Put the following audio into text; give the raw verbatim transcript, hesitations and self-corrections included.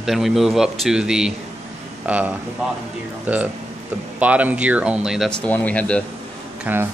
Then we move up to the uh, The bottom gear on the, the bottom gear only. That's the one we had to kind of.